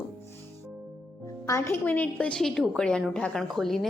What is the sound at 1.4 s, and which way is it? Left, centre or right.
Speech, left.